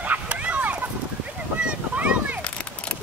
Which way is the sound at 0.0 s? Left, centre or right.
Right.